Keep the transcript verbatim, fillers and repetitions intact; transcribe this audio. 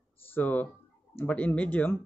So but in medium.